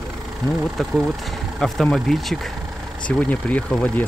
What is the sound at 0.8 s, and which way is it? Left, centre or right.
Speech, centre.